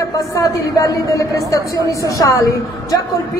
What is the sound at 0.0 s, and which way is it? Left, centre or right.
A man's voice, left.